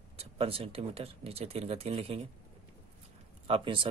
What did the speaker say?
56 centimetre, नीचे 3 का 3 लिखेंगे। आप इन सब।